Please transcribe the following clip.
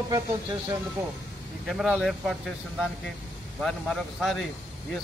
బలోపేతం చేసేందుకు ఈ కెమెరాలు ఏర్పాటు చేసిన దానికి వారిని మరొకసారి ఈ